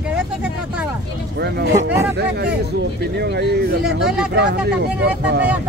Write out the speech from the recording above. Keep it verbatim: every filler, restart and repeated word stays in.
Que de eso se trataba. Bueno, den ahí su opinión ahí del mejor disfraz, amigos, porfa.